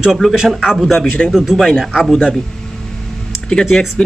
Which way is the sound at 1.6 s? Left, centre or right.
Centre.